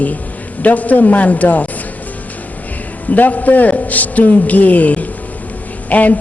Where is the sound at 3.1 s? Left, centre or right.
Left.